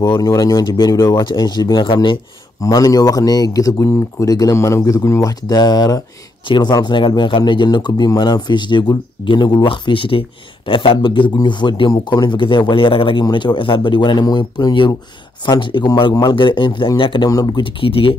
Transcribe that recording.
Sport ñu war a ñëwoon ci benn vidéo wax ci injustice bi nga xam ne mën nañoo wax ne gisaguñ ko dégg, maanaam gisaguñ wax ci dara ci équipe nationale Sénégal bi nga xam ne jël na ko bi, maanaam félicité gul, génnagul wax félicité te stade ba gisaguñu fa démb comme nañ fa gisee Walid Regragui mu ne ci kaw stade ba di wane ne moom mooy premier fan équipe Maroc malgré injustice ak ñàkk dem nag du ko ci critiqué.